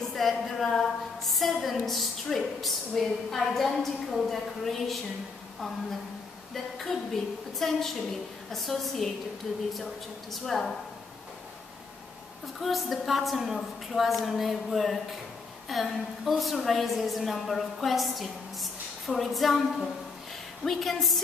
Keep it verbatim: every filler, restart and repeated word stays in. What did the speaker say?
That there are seven strips with identical decoration on them that could be potentially associated to this object as well. Of course, the pattern of cloisonné work um, also raises a number of questions. For example, we can see